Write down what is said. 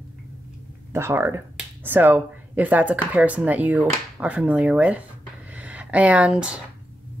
the hard. So if that's a comparison that you are familiar with. And